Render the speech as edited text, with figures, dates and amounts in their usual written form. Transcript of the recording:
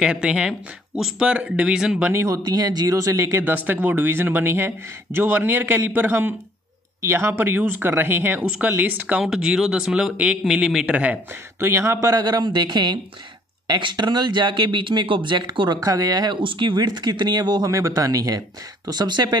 कहते हैं, उस पर डिवीज़न बनी होती हैं, 0 से लेकर 10 तक वो डिवीज़न बनी है। जो वर्नियर कैलिपर हम यहाँ पर यूज़ कर रहे हैं उसका least count 0.1 millimetre है। तो यहाँ पर अगर हम देखें, एक्सटर्नल जा के बीच में एक ऑब्जेक्ट को रखा गया है, उसकी विड्थ कितनी है वो हमें बतानी है। तो सबसे पहले